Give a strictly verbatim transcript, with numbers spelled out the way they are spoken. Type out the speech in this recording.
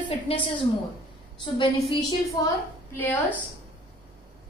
Fitness is more. So beneficial for players.